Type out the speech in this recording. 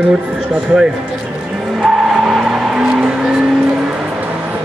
Gut, Start frei.